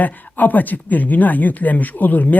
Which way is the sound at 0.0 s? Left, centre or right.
Left.